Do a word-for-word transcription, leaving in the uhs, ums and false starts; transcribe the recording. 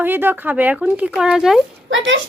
তাওহিদও খাবে, এখন কি করা যায়?